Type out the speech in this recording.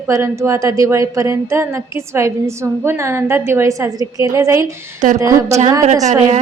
परंतु आता दिवाळीपर्यंत नक्कीच सोयाबीन सोंगून आनंदात दिवाळी साजरी केल्या जाईल. तर खूप छान प्रकारे.